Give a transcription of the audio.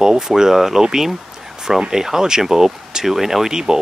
Bulb for the low beam from a halogen bulb to an LED bulb.